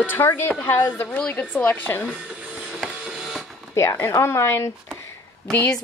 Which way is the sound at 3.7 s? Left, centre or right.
Left.